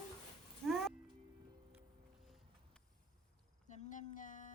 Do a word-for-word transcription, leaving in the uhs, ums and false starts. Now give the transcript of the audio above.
냠냠냠.